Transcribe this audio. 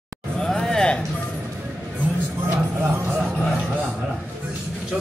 Ouais. Voilà, voilà, voilà, voilà, voilà.